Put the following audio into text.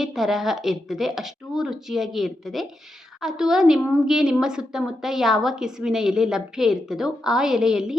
ತರಹ ಇರ್ತದೆ, ಅಷ್ಟೂ ರುಚಿಯಾಗಿ ಇರ್ತದೆ. ಅಥವಾ ನಿಮಗೆ ನಿಮ್ಮ ಸುತ್ತಮುತ್ತ ಯಾವ ಕೆಸುವಿನ ಎಲೆ ಲಭ್ಯ ಇರ್ತದೋ ಆ ಎಲೆಯಲ್ಲಿ.